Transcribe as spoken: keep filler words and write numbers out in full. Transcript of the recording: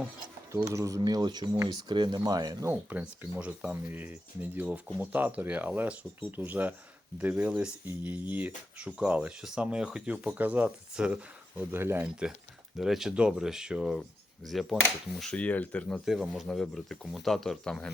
То зрозуміло, чому іскри немає. Ну, в принципі, може, там і не діло в комутаторі, але що тут уже дивились і її шукали. Що саме я хотів показати, це от гляньте. До речі, добре, що з японця, тому що є альтернатива, можна вибрати комутатор, там.